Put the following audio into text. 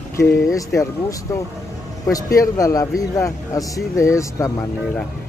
Que este arbusto pues pierda la vida así de esta manera.